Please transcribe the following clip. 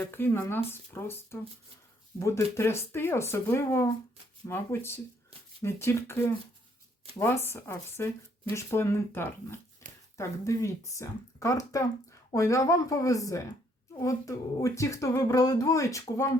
Який на нас просто буде трясти, особливо, мабуть, не тільки вас, а все міжпланетарне. Так, дивіться, карта. Ой, а вам повезе. От у ті, хто вибрали двоєчку, вам.